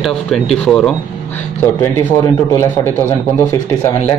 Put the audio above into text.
Of 24. So 24 into 2,40,000 ಬಂದು 57 lakh.